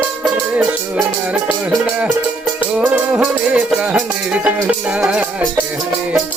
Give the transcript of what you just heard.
ওরে সোনার কন্যা, ওরে প্রাণের কন্যা, কেনে।